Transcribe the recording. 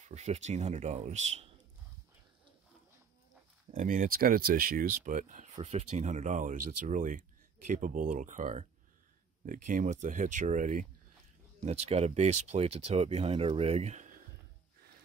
For $1,500. I mean, it's got its issues, but for $1,500, it's a really capable little car. It came with the hitch already, and it's got a base plate to tow it behind our rig.